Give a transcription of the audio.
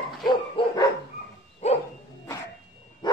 (no speech)